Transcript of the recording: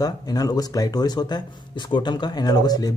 का analogous clitoris होता है, स्क्रोटम का एनालोगस।